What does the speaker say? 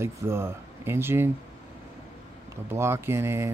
Like the engine, the block in it.